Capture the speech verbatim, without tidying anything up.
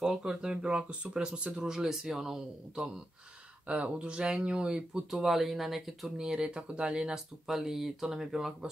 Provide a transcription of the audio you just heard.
Folklor, to mi je bilo onako super, da smo se družili svi ono u tom uh, udruženju i putovali i na neke turnire i tako dalje i nastupali i to nam je bilo onako baš.